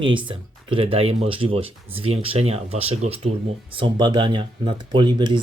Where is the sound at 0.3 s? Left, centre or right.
Centre.